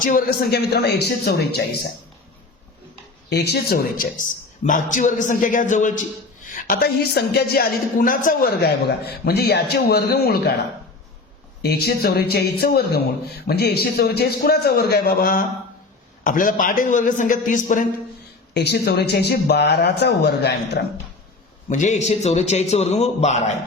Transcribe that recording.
वर्गसंख्या मित्रांनो 144 आहे. 144. मागची वर्गसंख्या घ्या जवळची. आता ही संख्या जी आली ती कुणाचा वर्ग आहे बघा, म्हणजे याचे वर्गमूळ काढा. 144चं वर्गमूळ म्हणजे 144 कुणाचा वर्ग आहे बाबा? आपल्याला पाठ आहे वर्गसंख्या 30 पर्यंत. 144 12चा वर्ग आहे मित्रांनो, म्हणजे 144चं वर्गमूळ 12 आहे.